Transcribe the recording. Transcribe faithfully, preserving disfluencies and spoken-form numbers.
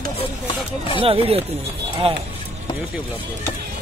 என்ன வீடியோ எடுத்துன்னு? ஆ. யூடியூப்ல அப்லோட்.